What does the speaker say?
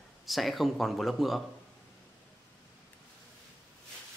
Sẽ không còn block nữa.